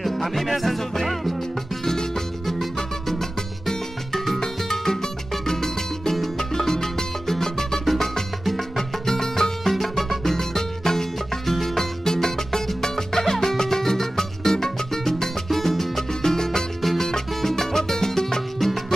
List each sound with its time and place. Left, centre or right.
0.0 s music: centre
1.9 s music: centre
9.0 s music: centre
9.7 s music: centre
16.1 s music: centre